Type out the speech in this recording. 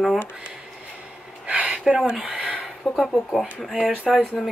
No. Pero bueno, poco a poco. Ayer estaba diciendo a mi